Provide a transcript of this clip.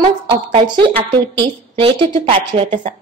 Of cultural activities related to patriotism.